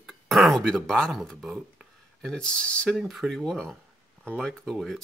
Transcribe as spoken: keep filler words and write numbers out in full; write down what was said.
Will be the bottom of the boat, and it's sitting pretty well. I like the way it's